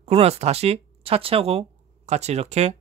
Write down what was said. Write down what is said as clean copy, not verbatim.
그러고 나서 다시 차체하고 같이 이렇게.